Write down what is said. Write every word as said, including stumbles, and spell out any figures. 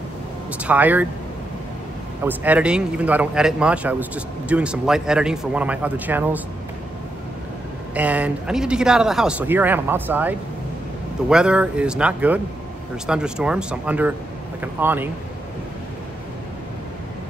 I was tired. I was editing, even though I don't edit much. I was just doing some light editing for one of my other channels. And I needed to get out of the house, so here I am, I'm outside. The weather is not good. There's thunderstorms, so I'm under like an awning.